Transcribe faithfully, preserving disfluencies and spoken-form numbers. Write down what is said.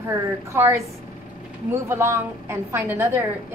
Her cars move along and find another.